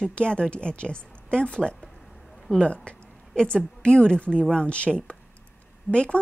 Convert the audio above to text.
To gather the edges, then flip. Look, it's a beautifully round shape. Make one.